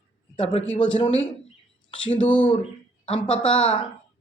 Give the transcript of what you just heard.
তারপরে কি বলছেন উনি? সিঁদুর, আমপাতা।